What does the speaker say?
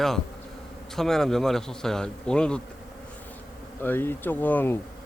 처음에는 몇 마리 없었어요. 오늘도 이쪽은.